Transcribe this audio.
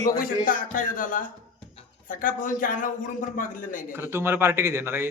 बघू शकता आकाश दादाला सकाळपासून चॅनल उघडून पण बघितलं नाही त्यांनी. खरं तू मला पार्टी कधी देणार आहे?